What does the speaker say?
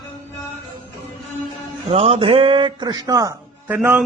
Radhe Krishna.